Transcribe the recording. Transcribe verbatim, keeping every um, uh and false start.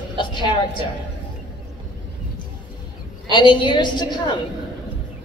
Of character. And in years to come,